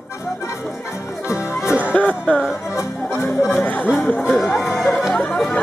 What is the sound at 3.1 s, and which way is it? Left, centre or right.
Music, centre.